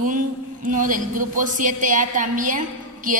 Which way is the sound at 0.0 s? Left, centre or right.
Right.